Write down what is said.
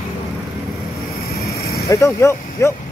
Itu, yuk, yuk.